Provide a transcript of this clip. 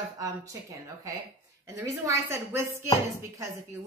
Of chicken, okay? And the reason why I said whisk in is because if you